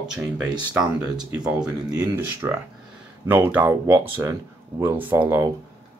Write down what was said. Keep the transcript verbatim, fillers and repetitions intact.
Blockchain-based standards evolving in the industry. No doubt Watson will follow.